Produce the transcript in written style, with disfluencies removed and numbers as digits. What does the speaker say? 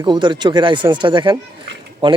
কবুতরের চোখের আইসেন্সটা দেখেন অনেক।